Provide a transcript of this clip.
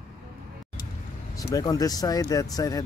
So back on this side, that side had